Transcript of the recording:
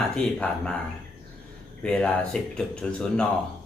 ที่ผ่านมา เวลา 10.00 น.